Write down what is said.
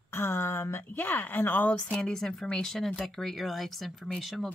Yeah, and all of Sandy's information and Decorate Your Life's information will